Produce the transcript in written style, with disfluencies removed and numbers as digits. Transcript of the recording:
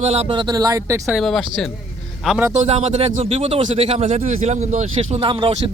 বেলা আপনারা তাহলে light tight ছাড়া এভাবে আসছেন। আমরা তো যে আমাদের একজন বিপদে পড়ছে দেখে আমরা যেতে চেয়েছিলাম, কিন্তু শেষ পর্যন্ত আমরাও।